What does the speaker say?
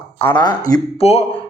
ஆனால் இப்போது